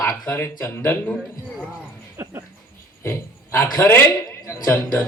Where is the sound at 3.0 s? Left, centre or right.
Left.